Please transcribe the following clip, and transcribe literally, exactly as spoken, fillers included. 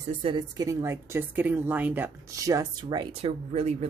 Is that it's getting like just getting lined up just right to really, really